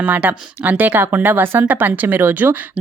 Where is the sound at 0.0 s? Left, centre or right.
Right.